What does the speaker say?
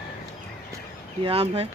ये आम है।